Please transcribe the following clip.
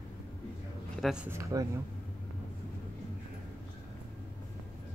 Okay, that's his colonial.